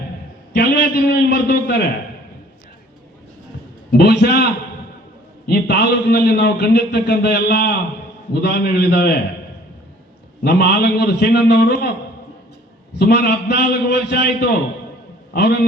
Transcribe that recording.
ಕೆಲವೇ ದಿನಗಳಲ್ಲಿ ಮರೆತು ಹೋಗ್ತಾರೆ. ಬಹುಶಃ ಈ ತಾಲೂಕಿನಲ್ಲಿ ನಾವು ಕಂಡಿರ್ತಕ್ಕಂಥ ಎಲ್ಲ ಉದಾಹರಣೆಗಳಿದ್ದಾವೆ. ನಮ್ಮ ಆಲಂಗೂರು ಸೀನಣ್ಣವರು ಸುಮಾರು 14 ವರ್ಷ ಆಯಿತು ಅವರನ್ನು.